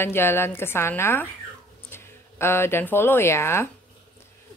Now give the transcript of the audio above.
Jalan-jalan ke sana dan follow ya.